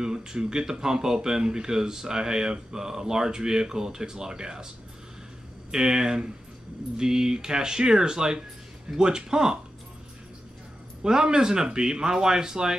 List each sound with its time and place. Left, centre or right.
0.0 s speech: centre
5.7 s speech: centre
11.0 s speech: centre